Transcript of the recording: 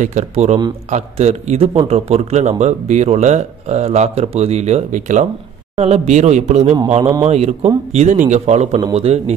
கற்பூரம், அக்தர் இது போன்ற பொருட்களை நம்ம பீரோவில் லாக்கர் பகுதியில் வைக்கலாம். அதனால் பீரோ எப்பொழுதுமே மனமாக இருக்கும். இதை நீங்கள் ஃபாலோ பண்ணும்போது.